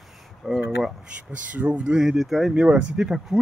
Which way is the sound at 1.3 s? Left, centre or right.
Right.